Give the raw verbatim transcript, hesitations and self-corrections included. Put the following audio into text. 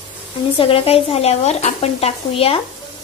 आणि सगळं काही झाल्यावर आपण टाकूया.